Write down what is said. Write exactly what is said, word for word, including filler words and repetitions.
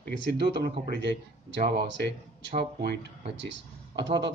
એટલે સીધું તમને ખબર પડી જાય, જવાબ આવશે છ પોઈન્ટ પચીસ. અથવા તો.